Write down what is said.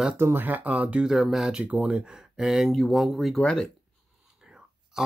Let them do their magic on it, and you won't regret it.